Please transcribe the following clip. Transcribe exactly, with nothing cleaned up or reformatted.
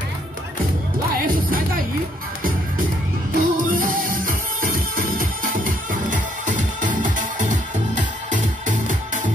Laércio, sai daí.